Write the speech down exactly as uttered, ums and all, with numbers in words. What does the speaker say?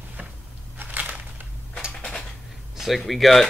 It's like we got